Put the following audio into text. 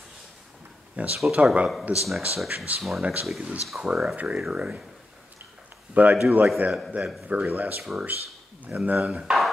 Yes, we'll talk about this next section some more next week. It's 8:15 already. But I do like that very last verse. And then